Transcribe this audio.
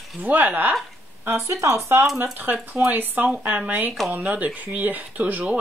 Voilà. Ensuite, on sort notre poinçon à main qu'on a depuis toujours.